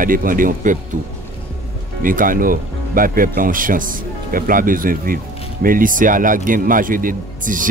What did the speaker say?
Depan de yon pèp tou. Mikanò, bay pèp la yon chans. Pèp la bezwen viv. Men lise a la gen majorite ti jèn.